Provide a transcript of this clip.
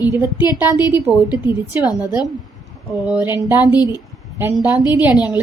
28-ാം തീയതി പോയിട്ട് തിരിച്ച് വന്നത് 2-ാം തീയതിയാണ് ഞങ്ങൾ.